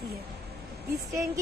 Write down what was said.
है। इस ट्रेन की।